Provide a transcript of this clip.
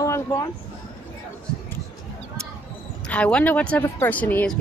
Was born. I wonder what type of person he is.